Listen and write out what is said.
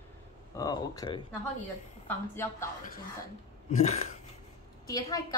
哦，OK。然后你的房子要倒了，先生。叠太高。